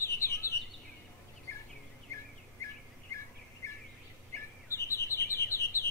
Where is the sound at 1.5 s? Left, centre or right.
Left.